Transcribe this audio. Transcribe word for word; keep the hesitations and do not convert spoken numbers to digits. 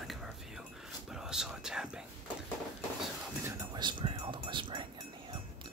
Like a review, but also a tapping. So I'll be doing the whispering, all the whispering and the um,